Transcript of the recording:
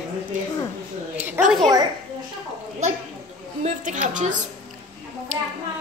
A fort. Like, move the couches.